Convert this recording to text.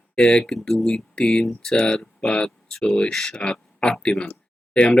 1, 2, 3, 4, 5, 6, 7, 8টি মান। তাই আমরা